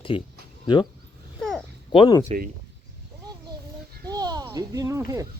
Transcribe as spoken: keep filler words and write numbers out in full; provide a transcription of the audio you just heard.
જો, કોનું છે એ? દીદીનું છે.